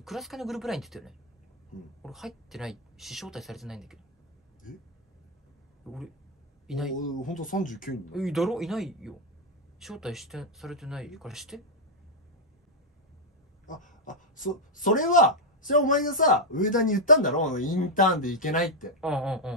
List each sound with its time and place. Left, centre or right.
0.0 s speech: centre
5.9 s speech: centre
7.2 s speech: left
8.1 s speech: centre
13.7 s speech: left
18.9 s speech: centre